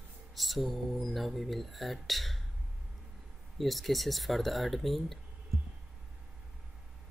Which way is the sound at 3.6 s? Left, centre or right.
Centre.